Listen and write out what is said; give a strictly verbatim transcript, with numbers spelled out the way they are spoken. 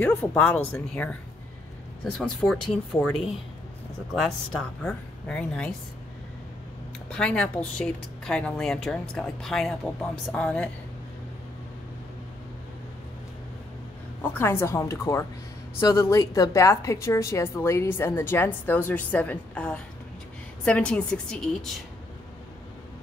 Beautiful bottles in here. This one's fourteen forty. There's a glass stopper. Very nice. A pineapple shaped kind of lantern. It's got like pineapple bumps on it. All kinds of home decor. So the late the bath picture, she has the ladies and the gents. Those are seven, uh, seventeen sixty each.